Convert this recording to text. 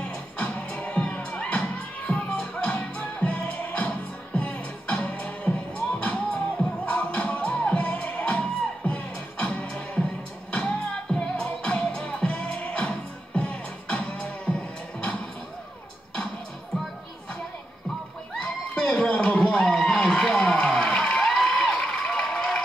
Big round of applause. Nice job.